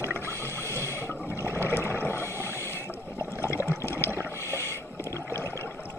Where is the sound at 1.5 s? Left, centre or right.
Left.